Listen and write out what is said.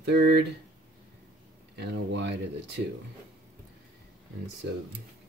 Third and a y to the 2. And so